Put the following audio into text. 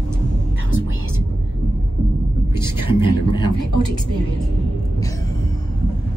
That was weird. We just came round and round. Very odd experience.